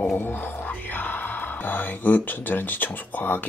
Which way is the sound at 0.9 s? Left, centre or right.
Left.